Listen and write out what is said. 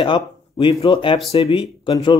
आप विप्रो ऐप से भी कंट्रोल।